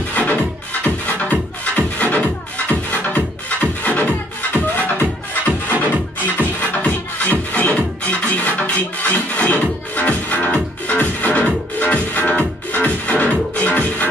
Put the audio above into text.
(no speech)